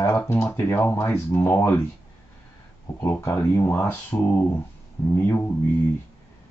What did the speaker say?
Ela com um material mais mole. Vou colocar ali um aço 1000 e.